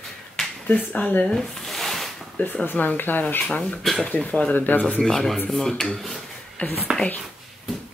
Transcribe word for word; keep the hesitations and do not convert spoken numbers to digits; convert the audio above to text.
Das alles ist aus meinem Kleiderschrank, bis auf den vorderen, der ist aus dem Badezimmer. Es ist echt.